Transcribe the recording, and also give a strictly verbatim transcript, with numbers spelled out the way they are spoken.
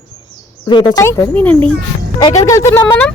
వేద చెప్తారు, వినండి. ఎక్కడికి వెళ్తున్నాం మనం?